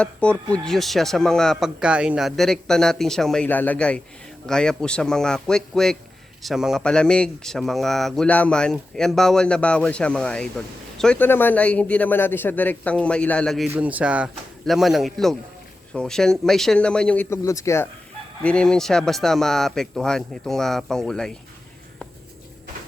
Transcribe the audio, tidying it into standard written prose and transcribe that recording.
Not for food use siya sa mga pagkain na direkta natin siyang mailalagay. Gaya po sa mga kwek-kwek, sa mga palamig, sa mga gulaman. Yan, bawal na bawal siya mga idol. So ito naman ay hindi naman natin siya direktang mailalagay dun sa laman ng itlog. So shell, may shell naman yung itlog, lods, kaya hindi naman siya basta maapektuhan itong pangkulay.